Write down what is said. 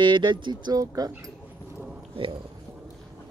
Dachitsoka.